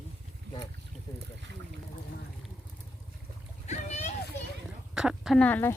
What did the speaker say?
คักขนาดเลย